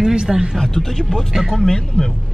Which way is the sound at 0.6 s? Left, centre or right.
Centre.